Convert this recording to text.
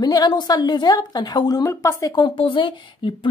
ملي غنوصل le verbe غنحولو من ال passé composé.